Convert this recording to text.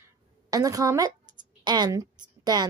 In the comment, and then.